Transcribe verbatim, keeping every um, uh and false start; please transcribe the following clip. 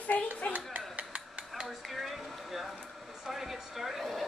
Ready, ready. Power steering. Yeah. It's hard to get started.